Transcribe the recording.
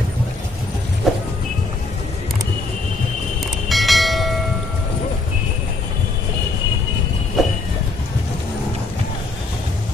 (no speech)